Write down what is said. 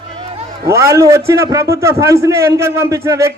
వాళ్ళు వచ్చిన ప్రభుత్వ ఫండ్స్ ని వెనకకు పంపించిన వ్యక్తి.